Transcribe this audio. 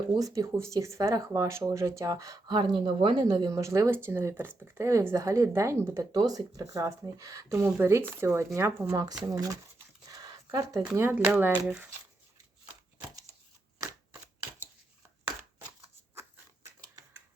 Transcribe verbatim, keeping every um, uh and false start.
Успіх у всіх сферах вашого життя. Гарні новини, нові можливості, нові перспективи. Взагалі день буде досить прекрасний. Тому беріть з цього дня по максимуму. Карта дня для левів.